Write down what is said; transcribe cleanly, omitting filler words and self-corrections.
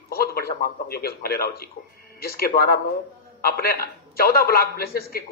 बहुत बढ़िया मानता हूँ योगेश भालेराव जी को, जिसके द्वारा मैं अपने 14 ब्लॉक प्लेसेस के